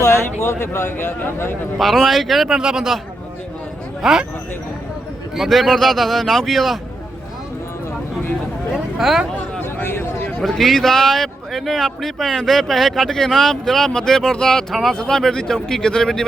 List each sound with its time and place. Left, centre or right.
0.4 s a man's voice: left
1.8 s speech: centre
4.0 s speech: centre
5.4 s speech: centre
9.0 s speech: centre
9.3 s a sound: left
10.4 s speech: centre